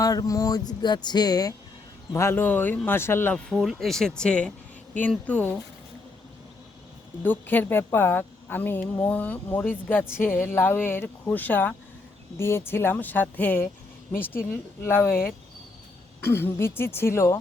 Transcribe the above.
আর মরিচ গাছে ভালোই মাশাআল্লাহ ফুল এসেছে, কিন্তু দুঃখের ব্যাপার, আমি মরিচ গাছে লাউয়ের খোসা দিয়েছিলাম, সাথে মিষ্টি লাউয়ের বিচি ছিল।